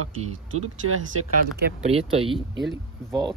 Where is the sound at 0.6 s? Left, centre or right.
Right.